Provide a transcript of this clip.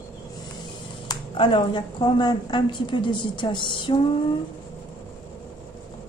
Alors, il y a quand même un petit peu d'hésitation.